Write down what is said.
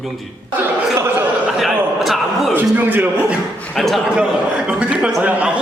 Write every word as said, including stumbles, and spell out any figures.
김명지. 아니 아니 잘 안 보여요. 김명지라고? 아니 잘 안 보여요. 어디 가서?